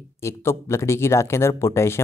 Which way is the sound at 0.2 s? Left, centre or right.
Left.